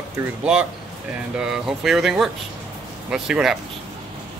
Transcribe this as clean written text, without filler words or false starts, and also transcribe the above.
Through the block, and hopefully everything works. Let's see what happens.